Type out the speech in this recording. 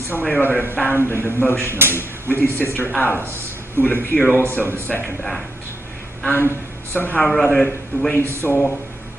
Some way or other abandoned emotionally with his sister Alice, who will appear also in the second act. And somehow or other, the way he saw